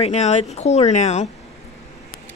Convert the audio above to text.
Right now. It's cooler now.